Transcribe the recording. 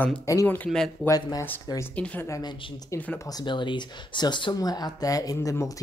Anyone can wear the mask. There is infinite dimensions, infinite possibilities. So somewhere out there in the